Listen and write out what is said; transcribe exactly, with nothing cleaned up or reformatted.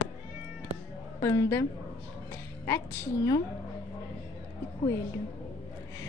Panda, gatinho e coelho.